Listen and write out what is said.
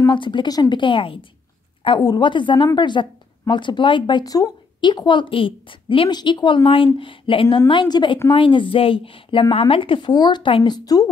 ال multiplication بتاعي عادي، أقول what is the number that multiplied by 2 equal 8؟ ليه مش equal 9؟ لأن ال 9 دي بقت 9 إزاي؟ لما عملت 4 times 2.